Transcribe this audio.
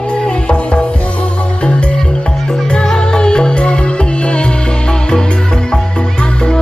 Nalika biyen.